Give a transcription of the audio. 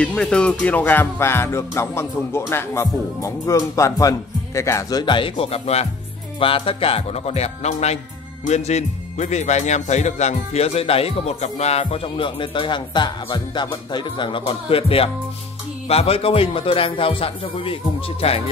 94 kg và được đóng bằng thùng gỗ nạng và phủ móng gương toàn phần, kể cả dưới đáy của cặp loa. Và tất cả của nó còn đẹp long lanh, nguyên zin. Quý vị và anh em thấy được rằng phía dưới đáy của một cặp loa có trọng lượng lên tới hàng tạ và chúng ta vẫn thấy được rằng nó còn tuyệt đẹp. Và với cấu hình mà tôi đang thao sẵn cho quý vị cùng trải nghiệm.